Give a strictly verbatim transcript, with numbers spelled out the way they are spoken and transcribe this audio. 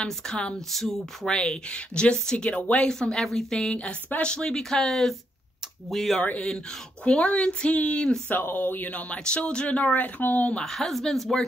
Come to pray just to get away from everything, especially because we are in quarantine. So, you know, my children are at home, my husband's working.